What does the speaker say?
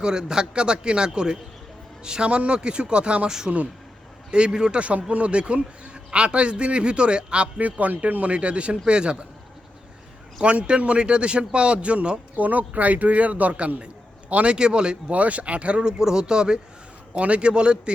করে ধাক্কাধাক্কি না করে সামান্য কিছু কথা আমার শুনুন, এই ভিডিওটা সম্পূর্ণ দেখুন। 28 দিনের ভিতরে আপনি কন্টেন্ট মনিটাইজেশন পেয়ে যাবেন। কন্টেন্ট মনিটাইজেশন পাওয়ার জন্য কোনো ক্রাইটেরিয়ার দরকার নেই। অনেকে বলে বয়স 18-র উপর হতে হবে, অনেকে বলে।